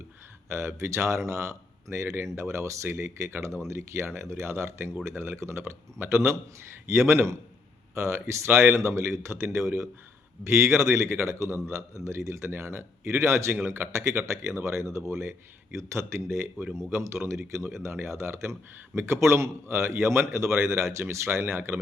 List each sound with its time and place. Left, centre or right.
0.5 s speech: right
21.4 s speech: right